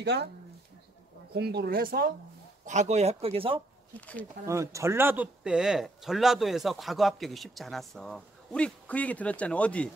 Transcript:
공부를 해서 과거에 합격해서 전라도 때 전라도에서 과거 합격이 쉽지 않았어. 우리 그 얘기 들었잖아요. 어디?